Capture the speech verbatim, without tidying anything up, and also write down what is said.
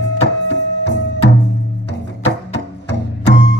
(no speech)